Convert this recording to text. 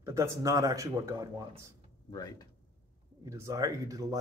But that's not actually what God wants. Right. He delights.